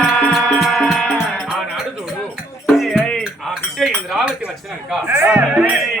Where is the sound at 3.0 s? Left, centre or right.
Centre.